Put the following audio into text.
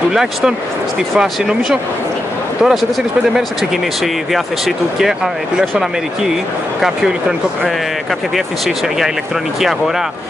Τουλάχιστον στη φάση, νομίζω τώρα σε 4-5 μέρες θα ξεκινήσει η διάθεσή του και τουλάχιστον Αμερική, κάποια διεύθυνση για ηλεκτρονική αγορά.